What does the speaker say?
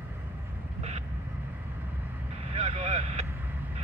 Yeah, go ahead.